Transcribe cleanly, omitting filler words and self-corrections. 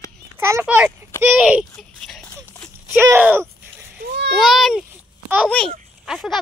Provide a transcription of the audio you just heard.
Teleport. 3, 2, 1. Oh wait, I forgot.